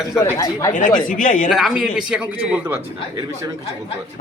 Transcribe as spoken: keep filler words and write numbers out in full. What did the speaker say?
দেখছি। এরা কি সিবিআই? না, আমি এর বেশি এখন কিছু বলতে পারছি না, এর বেশি আমি কিছু বলতে পারছি না।